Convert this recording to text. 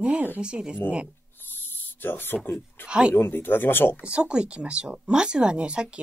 ね、嬉しいですね。じゃあ即、ちょっと読んでいただきましょう。即行きましょう。まずはね、さっき